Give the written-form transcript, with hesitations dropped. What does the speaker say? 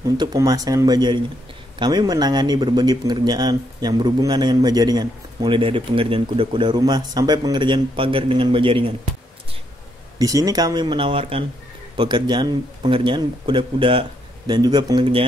Untuk pemasangan baja ringan. Kami menangani berbagai pengerjaan yang berhubungan dengan baja ringan, mulai dari pengerjaan kuda-kuda rumah sampai pengerjaan pagar dengan baja ringan. Di sini kami menawarkan pengerjaan kuda-kuda dan juga pengerjaan.